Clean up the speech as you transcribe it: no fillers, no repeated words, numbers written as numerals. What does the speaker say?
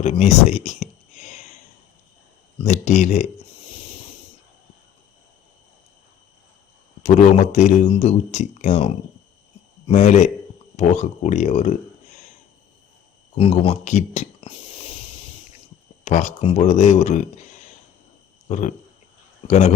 ஒரு மீசை, நெற்றியிலே புருவமத்திலிருந்து உச்சி மேலே போகக்கூடிய ஒரு குங்கும கீற்று. பார்க்கும் பொழுதே ஒரு ஒரு கனக.